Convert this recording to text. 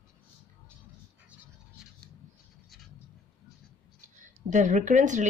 The recurrence